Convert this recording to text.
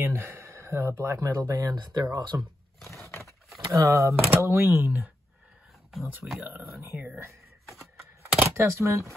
Black metal band. They're awesome. Helloween. What else we got on here? Testament.